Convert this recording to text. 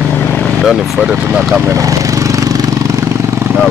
Leo nifuate tu na kamera. Na.